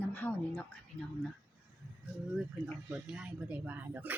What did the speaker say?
นำเฮานี่เนาะค่ะพี่น้องเนาะ เอ้ย เพิ่นออกรถยายบ่ได้ว่าดอก